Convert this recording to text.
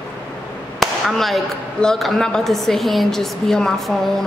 I'm like, look, I'm not about to sit here and just be on my phone.